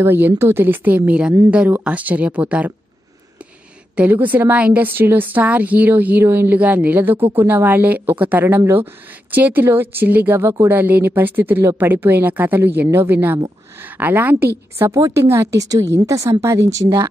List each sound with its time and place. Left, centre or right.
0.0 s a woman's voice: centre
3.9 s a woman's voice: centre